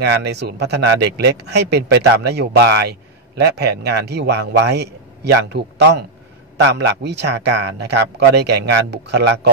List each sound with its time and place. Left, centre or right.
0.0 s speech: right